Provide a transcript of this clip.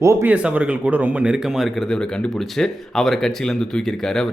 OPS அவர்கள் கூட ரொம்ப நெருக்கமாக இருக்கிறது இவரை கண்டுபிடிச்சு அவரை கட்சியிலேருந்து தூக்கியிருக்காரு. அவர்.